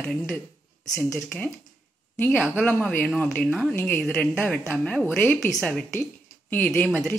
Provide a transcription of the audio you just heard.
ரெண்டு செஞ்சுருக்கேன். நீங்கள் அகலமாக வேணும் அப்படின்னா நீங்கள் இது ரெண்டாக வெட்டாமல் ஒரே பீஸாக வெட்டி நீங்கள் இதே மாதிரி.